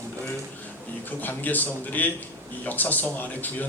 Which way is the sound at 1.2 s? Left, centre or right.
Left.